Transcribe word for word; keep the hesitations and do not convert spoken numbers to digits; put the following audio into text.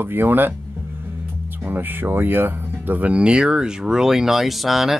Unit. Just want to show you the veneer is really nice on it.